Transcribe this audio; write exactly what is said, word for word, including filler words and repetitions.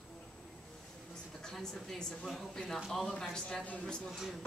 Those are the kinds of things that we're hoping that all of our staff members will do.